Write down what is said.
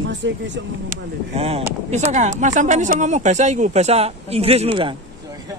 Mas iki iso ngomong paling. Nah, iso Kang. Mas sampean iso ngomong bahasa iku, bahasa Inggris lu, Kang.